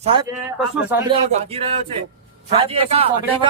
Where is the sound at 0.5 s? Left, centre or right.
Centre.